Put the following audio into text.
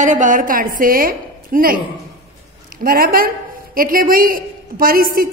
બહાર કાઢશે નહીં, બરાબર? એટલે ભાઈ, પરિસ્થિતિ.